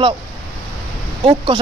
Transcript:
Ukkosen.